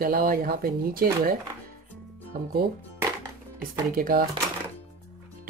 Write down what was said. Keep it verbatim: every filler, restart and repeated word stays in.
अलावा यहाँ पे नीचे जो है हमको इस तरीके का।